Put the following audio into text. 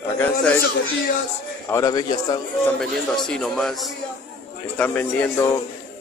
Acá está esto. Ahora ves, ya están vendiendo así nomás. Están vendiendo.